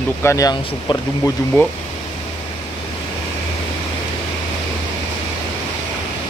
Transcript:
Indukan yang super jumbo-jumbo.